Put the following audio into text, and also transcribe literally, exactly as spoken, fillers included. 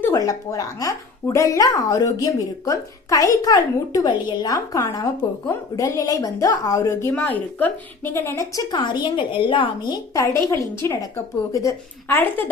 கொள்ள போறாங்க. உடல்ல ஆரோக்கியம் இருக்கும். கை கால் மூட்டு வலி எல்லாம் காணாம போகும். உடல்நிலை வந்து ஆரோக்கியமா இருக்கும். நீங்க நினைச்ச காரியங்கள் எல்லாமே தடைகளின்றி நடக்க போகுது. அடுத்தது.